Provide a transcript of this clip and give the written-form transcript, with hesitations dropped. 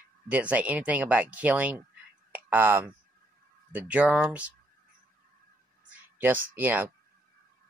Didn't say anything about killing the germs. Just, you know,